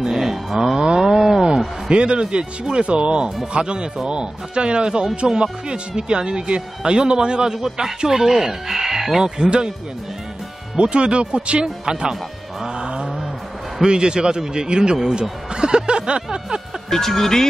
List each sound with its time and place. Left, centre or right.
0.1 s cattle: centre
1.0 s a sound: centre
1.9 s speech: right
7.5 s speech: centre
9.4 s speech: right
10.8 s speech: right
11.6 s speech: right
12.6 s vehicle: right
13.8 s speech: right
15.5 s snicker: right
16.9 s speech: centre